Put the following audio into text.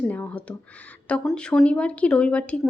নেওয়া হতো। তখন শনিবার কি রবিবার ঠিক।